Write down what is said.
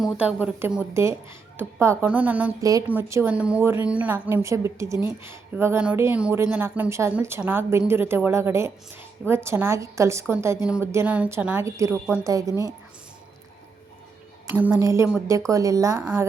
ಸ್ಮೂತಾಗಿ ಬರುತ್ತೆ ಮುದ್ದೆ. ತುಪ್ಪ ಹಾಕ್ಕೊಂಡು ನಾನೊಂದು ಪ್ಲೇಟ್ ಮುಚ್ಚಿ ಒಂದು 3ರಿಂದ 4 ನಿಮಿಷ ಬಿಟ್ಟಿದ್ದೀನಿ. ಇವಾಗ ನೋಡಿ, 3ರಿಂದ 4 ನಿಮಿಷ ಆದಮೇಲೆ ಚೆನ್ನಾಗಿ ಬೆಂದಿರುತ್ತೆ ಒಳಗಡೆ. ಇವಾಗ ಚೆನ್ನಾಗಿ ಕಲಿಸ್ಕೊತಾ ಇದ್ದೀನಿ ಮುದ್ದೆನ. ನಾನು ಚೆನ್ನಾಗಿ ತಿರುಗ್ಕೊತಾ ಇದ್ದೀನಿ. ನಮ್ಮ ಮನೆಯಲ್ಲಿ ಮುದ್ದೆ ಕೋಲಿಲ್ಲ.